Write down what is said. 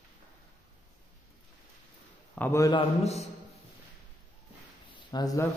Oboylarimiz azizlar.